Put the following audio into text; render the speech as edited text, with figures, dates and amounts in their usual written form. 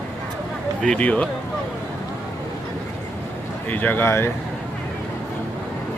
Video. এই জায়গায়।